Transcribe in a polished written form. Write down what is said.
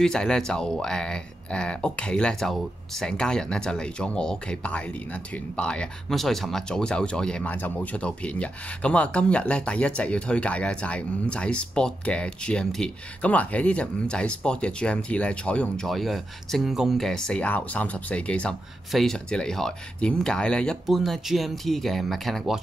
豬仔咧就屋企咧就成家人咧就嚟咗我屋企拜年啊，團拜啊，咁所以尋日早走咗，夜晚就冇出到片嘅。咁啊，今日咧第一隻要推介嘅就係五仔 Sport 嘅 GMT。咁嗱，其實呢隻五仔 Sport 嘅 GMT 咧，採用咗呢個精工嘅4R34機芯，非常之厲害。點解咧？一般咧 GMT 嘅 Mechanic Watch。